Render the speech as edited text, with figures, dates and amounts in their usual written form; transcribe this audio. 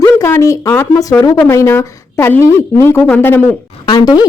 కాని ఆత్మస్వరూపమైన తల్లి నీకు వందనము. అంటే.